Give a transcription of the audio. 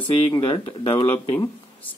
Seeing that developing.